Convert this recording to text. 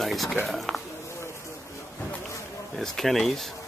Nice car. There's Kenny's.